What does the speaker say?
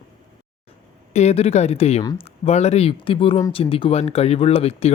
ഏതൊരു കാര്യത്തെയും വളരെ യുക്തിപൂർവം ചിന്തിക്കുവാൻ കഴിവുള്ള വ്യക്തികൾ.